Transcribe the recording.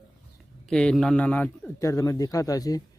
કે નાના નાના અત્યારે તમને દેખાતા છે.